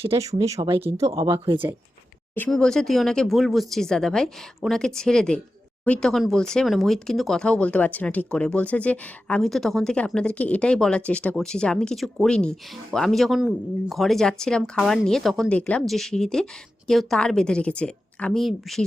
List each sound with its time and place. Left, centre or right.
0.2 s speech: centre
2.3 s speech: centre